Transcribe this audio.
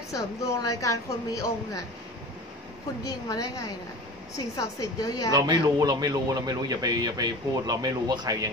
เสริมดวงรายการคนมีองค์เนี่ย คุณยิงมาได้ไงเนี่ยสิ่งศักดิ์สิทธิ์เยอะแยะ เราไม่รู้เราไม่รู้เราไม่รู้อย่าไปพูด เราไม่รู้ว่าใครยัง